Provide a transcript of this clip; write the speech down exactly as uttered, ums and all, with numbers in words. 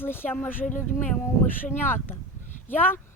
Лися межи людьми, мов мишенята. Я.